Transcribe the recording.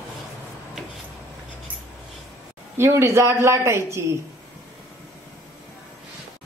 एवढी जाड लाटायची.